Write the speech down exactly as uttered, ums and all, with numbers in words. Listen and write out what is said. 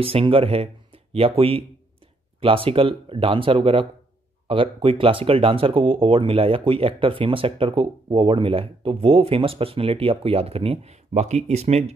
Singer है या कोई क्लासिकल डांसर वगैरह, अगर कोई क्लासिकल डांसर को वो अवार्ड मिला है या कोई actor, famous actor को वो अवार्ड मिला है, तो वो फेमस पर्सनैलिटी आपको याद करनी है। बाकी इसमें।